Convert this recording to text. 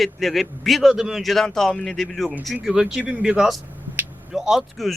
Hareketleri bir adım önceden tahmin edebiliyorum. Çünkü rakibim biraz at gözlü.